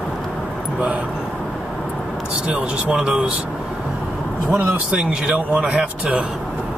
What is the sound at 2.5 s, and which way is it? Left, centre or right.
Speech, centre.